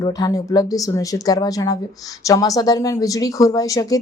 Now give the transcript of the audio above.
પુરવઠાની ઉપલબ્ધિ સુનિશ્ચિત કરવા જણાવ્યું. ચોમાસા દરમિયાન વીજળી ખોરવાઈ શકે.